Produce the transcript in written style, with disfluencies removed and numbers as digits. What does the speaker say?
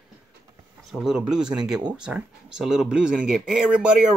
So little Blue's gonna give, oh, sorry. So little Blue's gonna give everybody a